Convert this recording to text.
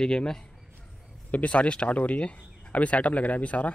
Game है तो अभी सारी स्टार्ट हो रही है, अभी सेटअप लग रहा है अभी सारा।